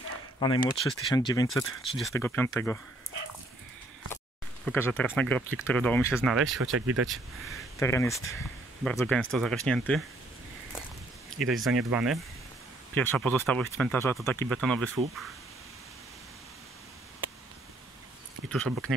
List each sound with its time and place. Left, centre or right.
0.4 s speech: centre
4.6 s speech: centre
6.6 s speech: right
7.1 s speech: centre
11.3 s speech: centre
18.5 s speech: centre